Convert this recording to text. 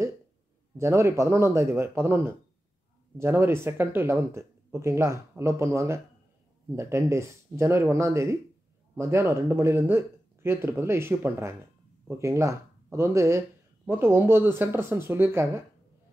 ஜனவரி 11ஆம் தேதி 11, ஜனவரி 2 to 11, ஓகேங்களா, அலோவ் பண்ணுவாங்க. இந்த 10 டேஸ். ஜனவரி 1ஆம் தேதி மத்தியானம் 2 மணிலேருந்து கீழ திருப்பதியில் இஷ்யூ பண்ணுறாங்க. ஓகேங்களா? அது வந்து மொத்தம் 9 சென்டர்ஸ்ன்னு சொல்லியிருக்காங்க.